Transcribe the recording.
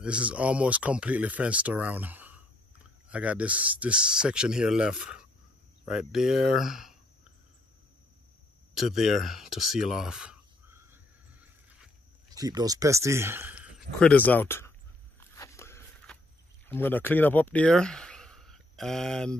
This is almost completely fenced around. I got this section here left, right there to there to seal off. Keep those pesty critters out. I'm gonna clean up up there and